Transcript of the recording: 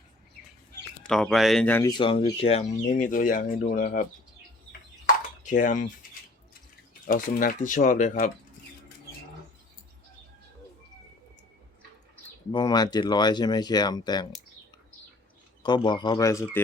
ต่อไปอย่างที่สองคือ cam ไม่มีตัวอย่างให้ดูนะครับ cam เอาสำนักที่ชอบเลยครับ ประมาณ700ใช่ไหม cam แต่ง ก็บอกเขาไปสเต็ป